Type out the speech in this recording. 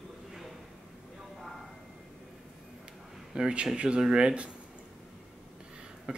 Let me change to the red.